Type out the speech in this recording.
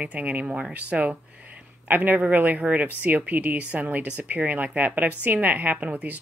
Anything anymore. So I've never really heard of COPD suddenly disappearing like that, but I've seen that happen with these.